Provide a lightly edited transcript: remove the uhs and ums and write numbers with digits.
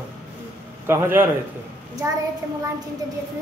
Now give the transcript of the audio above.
कहाँ जा रहे थे? जा रहे थे मुलायम सिंह।